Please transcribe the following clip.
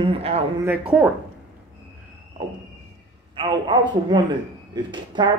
Out on that court. I also wonder, is Ty